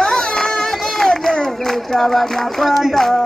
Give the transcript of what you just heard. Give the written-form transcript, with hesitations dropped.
Yanejereje Abanyarwanda.